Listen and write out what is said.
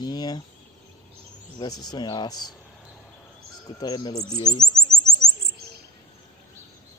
Versus Sonhaço. Escuta aí a melodia aí.